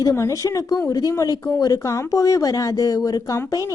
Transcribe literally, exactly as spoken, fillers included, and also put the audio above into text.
இது மனுஷனுக்கும் உறுதிமொழிக்கும் ஒரு காம்போவே வராது. ஒரு கம்பைன்.